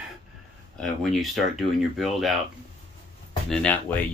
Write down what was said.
When you start doing your build out, and then that way